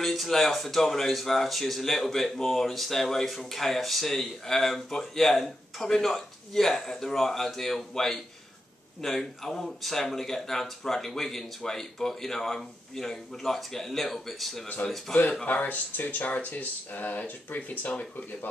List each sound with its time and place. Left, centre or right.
0.0 s speech: centre
14.8 s speech: left